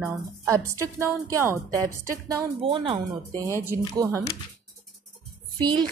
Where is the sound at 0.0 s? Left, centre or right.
Centre.